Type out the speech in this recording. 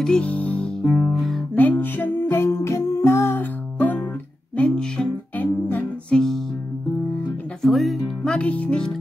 Dich. Menschen denken nach und Menschen ändern sich. In der Früh mag ich nicht.